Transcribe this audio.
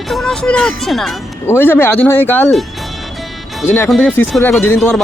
তো কোনো অসুবিধা হচ্ছে না। হয়ে যাবে, আজ নয় কাল। ওই জন্য এখন থেকে ফিক্স করে রাখো, যেদিন তোমার।